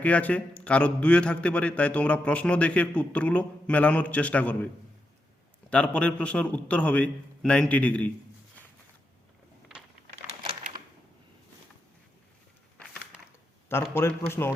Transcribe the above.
আছে, কারোর দুয়ে থাকতে পারে, তাই তোমরা প্রশ্ন দেখে একটু উত্তরগুলো মেলানোর চেষ্টা করবে। তারপরের প্রশ্নের উত্তর হবে 90 ডিগ্রি। তারপরের প্রশ্ন।